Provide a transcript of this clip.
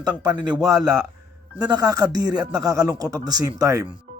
Paniniwala na nakakadiri at nakakalungkot at the same time.